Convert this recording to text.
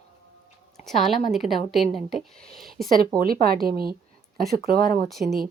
చాలామందికి డౌట్ ఏంటంటే ఈసారి పోలిపాడ్యమి శుక్రవారం వచ్చింది.